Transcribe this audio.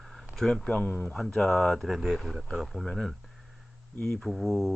조현병 환자들의 뇌를 갖다가 보면은 이 부분.